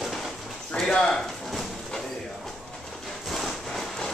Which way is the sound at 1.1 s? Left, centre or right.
Centre.